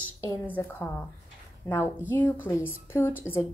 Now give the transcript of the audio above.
In the car. Now you please put the